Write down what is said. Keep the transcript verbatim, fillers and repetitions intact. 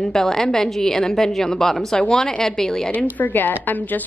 Bella and Benji, and then Benji on the bottom. So I want to add Bailey. I didn't forget. I'm just